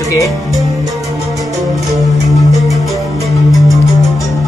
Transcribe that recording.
चुके हैं।